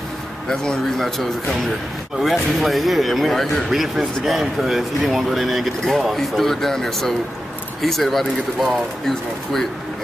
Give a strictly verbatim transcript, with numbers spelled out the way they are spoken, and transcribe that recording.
That's one reason I chose to come here. We actually played here, and we, Right here. we didn't finish the game because he didn't want to go down there and get the ball. so He threw it down there, so he said if I didn't get the ball, he was gonna quit.